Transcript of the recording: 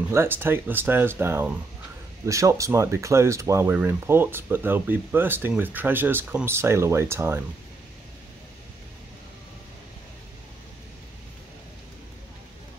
Let's take the stairs down. The shops might be closed while we're in port, but they'll be bursting with treasures come sailaway time.